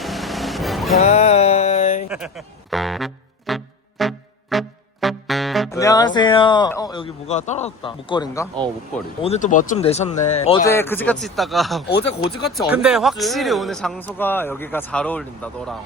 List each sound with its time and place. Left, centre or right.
0.0 s vehicle: centre
0.9 s a sound: centre
2.0 s music: centre
9.2 s speech: centre